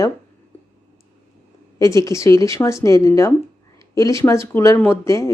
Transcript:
এই যে কিছু ইলিশ মাছ নিয়ে নিলাম। ইলিশ মাছগুলোর মধ্যে।